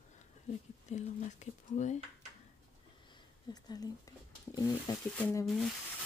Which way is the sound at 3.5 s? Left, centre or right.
Centre.